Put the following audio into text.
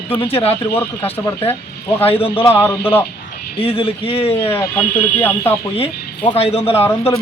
పొద్దు నుంచి రాత్రి వరకు కష్టపడితే ఒక 500 600 డీజిల్కి కంతులకి అంతా పోయి ఒక 500 600.